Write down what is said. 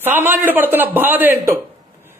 సామాన్యుడు పడుతున్న బాధ ఏంటో.